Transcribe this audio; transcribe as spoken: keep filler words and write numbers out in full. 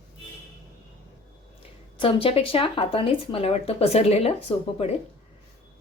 चमच्यापेक्षा हातानेच मला वाटतं पसरलेलं सोपं पडेल.